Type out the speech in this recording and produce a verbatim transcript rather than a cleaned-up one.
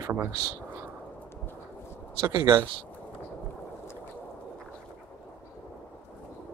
From us. It's okay, guys.